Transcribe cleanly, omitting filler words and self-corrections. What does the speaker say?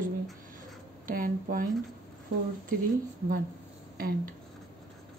10.431 and.